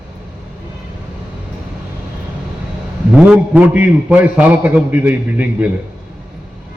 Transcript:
3 ಕೋಟಿ ರೂಪಾಯಿ ಸಾಲ ತಗೊಂಡ್ಬಿಟ್ಟಿದೆ ಈ ಬಿಲ್ಡಿಂಗ್ ಮೇಲೆ.